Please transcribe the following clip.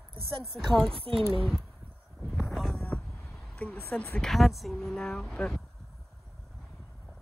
The sensor can't see me. Oh yeah. I think the sensor can see me now, but.